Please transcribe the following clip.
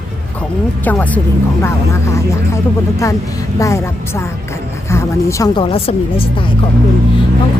ของจังหวัดสุรินทร์ของเรานะคะ อยากให้ทุกคนทุกท่านได้รับทราบกันนะคะ วันนี้ช่องตัวรัศมีไลฟ์สไตล์ขอบคุณต้อง